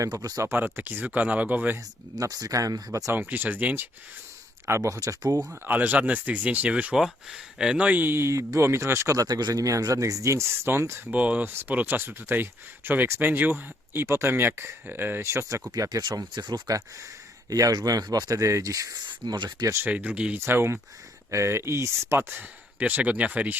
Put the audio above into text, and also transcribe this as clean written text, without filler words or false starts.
Po prostu aparat taki zwykły, analogowy, napstrykałem chyba całą kliszę zdjęć, albo chociaż pół, ale żadne z tych zdjęć nie wyszło. No i było mi trochę szkoda tego, że nie miałem żadnych zdjęć stąd, bo sporo czasu tutaj człowiek spędził. I potem jak siostra kupiła pierwszą cyfrówkę, ja już byłem chyba wtedy gdzieś może w pierwszej, drugiej liceum i spadł pierwszego dnia ferii.